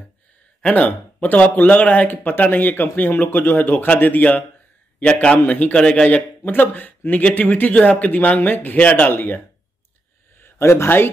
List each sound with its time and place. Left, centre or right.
0.6 s speech: left
5.0 s a man's voice: centre
5.4 s speech: left
10.6 s speech: left